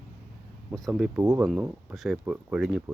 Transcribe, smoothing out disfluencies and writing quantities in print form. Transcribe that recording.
മുസമ്പി പൂ വന്നു, പക്ഷേ കൊഴിഞ്ഞു പോയി.